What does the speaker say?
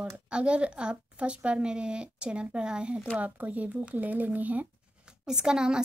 और अगर आप फर्स्ट बार मेरे चैनल पर आए हैं तो आपको ये बुक ले लेनी है। इसका नाम।